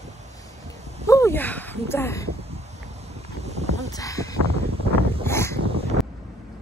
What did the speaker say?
Oh yeah, I'm tired. I'm tired.